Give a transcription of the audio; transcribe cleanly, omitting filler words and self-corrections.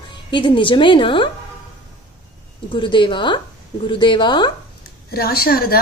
ఇది నిజమేనా? గురుదేవా, గురుదేవా. రా శారద.